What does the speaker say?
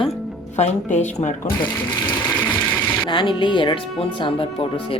Fine paste ಮಾಡ್ಕೊಂಡು ಬರ್ತೀನಿ. ನಾನಿಲ್ಲಿ 2 ಸ್ಪೂನ್ ಸಾಂಬಾರು ಪೌಡ್ರು.